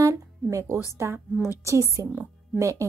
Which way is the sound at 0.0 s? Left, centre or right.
Right.